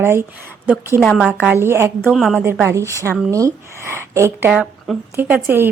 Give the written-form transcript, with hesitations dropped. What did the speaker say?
দক্ষিণা মা কালী, একদম আমাদের বাড়ির সামনেই একটা, ঠিক আছে। এই।